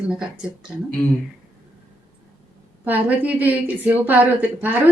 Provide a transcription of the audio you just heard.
చిన్న కథ చెప్తాను. పార్వతీదేవికి శివపార్వతి.